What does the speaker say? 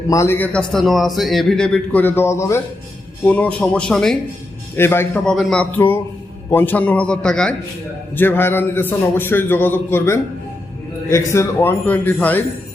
মালিকের কাছটা নেওয়া আছে, এফিডেভিট করে দেওয়া যাবে, কোনো সমস্যা নেই। এই বাইকটা পাবেন মাত্র 55,000 টাকায়। যে ভাইরা নিতে চান অবশ্যই যোগাযোগ করবেন। এক্সেল 125।